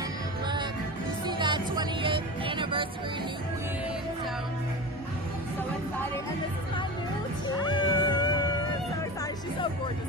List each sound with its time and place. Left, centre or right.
1.2 s music: centre
7.4 s cat: centre